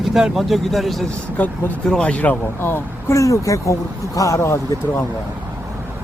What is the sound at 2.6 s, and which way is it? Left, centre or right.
Speech, left.